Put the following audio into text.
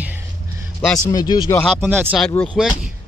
Last thing I'm gonna do is go hop on that side real quick.